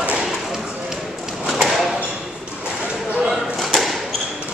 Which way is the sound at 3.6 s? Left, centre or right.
Centre.